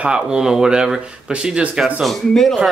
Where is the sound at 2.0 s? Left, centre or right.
Centre.